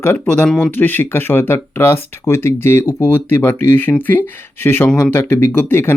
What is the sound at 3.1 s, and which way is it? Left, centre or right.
Speech, left.